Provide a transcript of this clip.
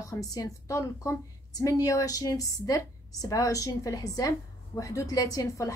50 في طولكم، 28 في الصدر، 27 في الحزام، 31 في.